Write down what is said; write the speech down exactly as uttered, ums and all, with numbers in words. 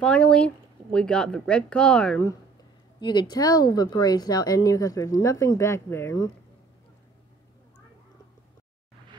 Finally, we got the red car. You could tell the parade's now ending because there's nothing back there.